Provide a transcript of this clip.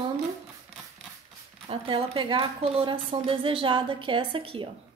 Até ela pegar a coloração desejada, que é essa aqui, ó.